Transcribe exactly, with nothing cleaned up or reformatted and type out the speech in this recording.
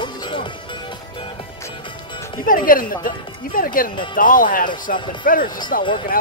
What was the score? You better get in the you better get in the doll hat or something. Federer's just not working out.